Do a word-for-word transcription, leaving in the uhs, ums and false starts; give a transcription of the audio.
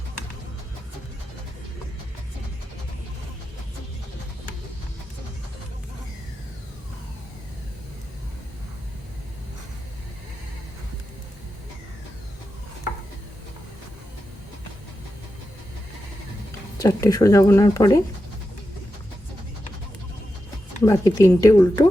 চারটে সোজা বোনার পরে বাকি তিনটে উল্টো।